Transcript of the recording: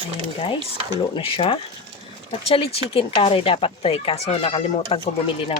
Ayan guys, kulo na siya. Actually, chicken curry dapat to eh. Kaso nakalimutan ko bumili ng